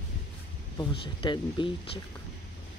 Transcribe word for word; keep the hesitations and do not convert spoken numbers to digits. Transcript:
Bože, ten bíček.